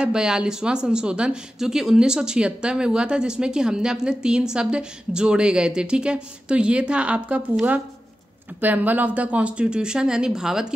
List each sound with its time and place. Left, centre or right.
0.0 s a woman's voice: centre
8.5 s a woman's voice: right; by 10.7 s centre